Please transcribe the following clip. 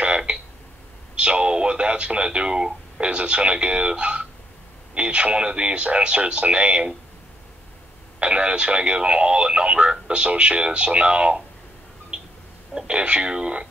Check. So what that's going to do is it's going to give each one of these inserts a name, and then it's going to give them all a number associated. So now if you